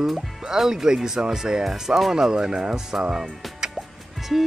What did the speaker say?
Balik lagi sama saya, Salman Albana. Salam.